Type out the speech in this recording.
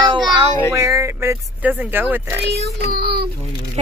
I will wear it, but it doesn't go with this.